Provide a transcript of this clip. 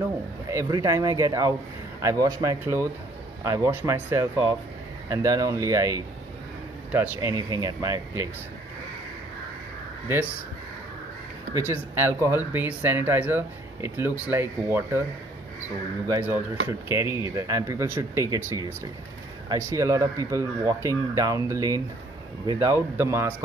No, every time I get out, I wash my clothes, I wash myself off, and then only I touch anything at my place. This, which is alcohol-based sanitizer, it looks like water, so you guys also should carry it and people should take it seriously. I see a lot of people walking down the lane without the mask.